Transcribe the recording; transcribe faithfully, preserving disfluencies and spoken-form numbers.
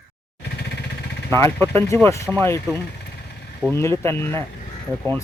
നാൽപ്പത്തഞ്ച് വർഷമായിട്ടും ഒന്നിൽ തന്നെ.